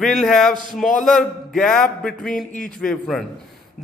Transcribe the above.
Will have smaller gap between each wavefront.